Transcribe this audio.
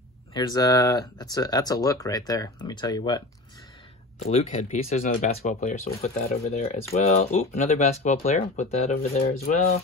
That's a look right there. Let me tell you what. The Luke headpiece. There's another basketball player, so we'll put that over there as well. Ooh, another basketball player. We'll put that over there as well.